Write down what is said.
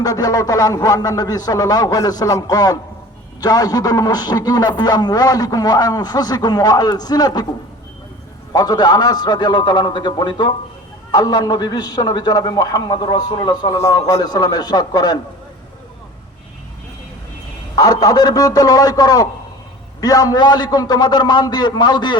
রাদিয়াল্লাহু তাআলা আনহু আন্না নবী সাল্লাল্লাহু আলাইহি সাল্লাম قال জাহিদুল মুশরিকিনা বিআমওয়ালিকুম ওয়া আনফুসিকুম ওয়া আলসিনাতিকুম। হযরত আনাস রাদিয়াল্লাহু তাআলা আনহু থেকে বর্ণিত, আল্লাহর নবী বিশ্ব নবী জনাবে মুহাম্মদুর রাসূলুল্লাহ সাল্লাল্লাহু আলাইহি সাল্লাম ইরশাদ করেন, আর তাদের বিরুদ্ধে লড়াই করো, বিআমওয়ালিকুম তোমাদের মাল দিয়ে।